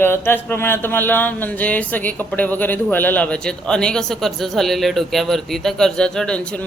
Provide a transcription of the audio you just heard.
त्याचप्रमाणे आता मला म्हणजे सगळे कपडे वगैरे धुवायला लावायचे आहेत. अनेक असं कर्ज झालेलं आहे डोक्यावरती, त्या कर्जाच्या टेन्शन.